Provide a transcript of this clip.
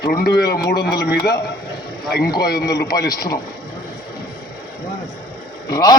2300 మీద ఇంకో 500 రూపాయలు ఇస్తున్నాం.